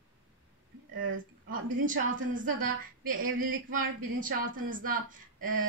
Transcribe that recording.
Bilinçaltınızda da bir evlilik var. Bilinçaltınızda.